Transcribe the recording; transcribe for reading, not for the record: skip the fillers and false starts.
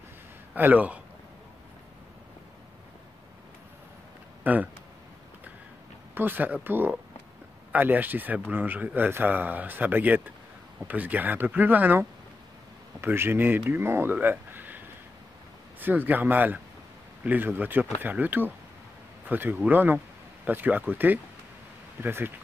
Alors, 1. Pour aller acheter sa boulangerie, sa baguette, on peut se garer un peu plus loin, non? On peut gêner du monde. Ben, si on se gare mal, les autres voitures peuvent faire le tour. Faut être rigoureux, non? Parce qu'à côté, il va.